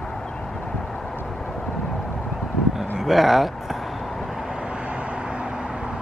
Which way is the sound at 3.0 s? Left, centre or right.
Centre.